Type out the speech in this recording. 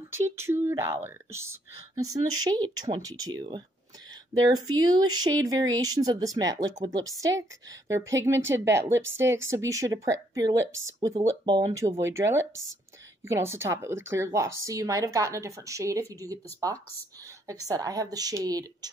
$22. It's in the shade 22. There are a few shade variations of this matte liquid lipstick. They're pigmented matte lipsticks, so be sure to prep your lips with a lip balm to avoid dry lips. You can also top it with a clear gloss. So you might have gotten a different shade if you do get this box. Like I said, I have the shade